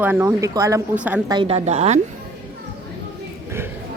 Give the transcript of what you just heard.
Ano, hindi ko alam kung saan tayo dadaan.